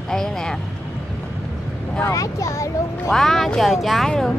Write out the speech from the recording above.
Đây nè. Quá trời luôn. Quá trời trái luôn.